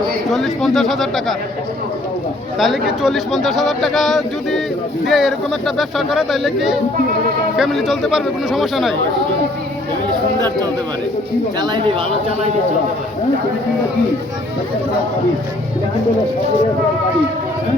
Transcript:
40-50 হাজার টাকা। তাহলে কি 40-50 হাজার টাকা যদি দিয়ে এরকম একটা ব্যবসা করে, তাহলে কি ফ্যামিলি চলতে পারবে? কোনো সমস্যা নাই? ফ্যামিলি সুন্দর চলতে পারে, চালাইলে ভালো চালাইলে চলতে পারে।